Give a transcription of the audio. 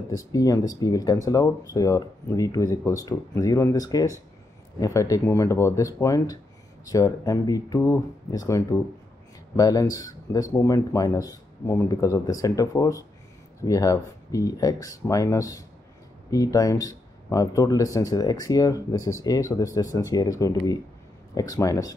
This P and this P will cancel out, so your V2 is equals to 0 in this case. If I take moment about this point, so your MB2 is going to balance this moment minus moment because of the center force. So we have Px minus P times, total distance is x here, this is A, so this distance here is going to be x minus